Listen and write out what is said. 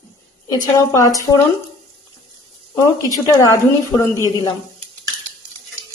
এছাড়াও 5 ফোড়ন ও কিছুটা রাঁধুনি ফোড়ন দিয়ে দিলাম।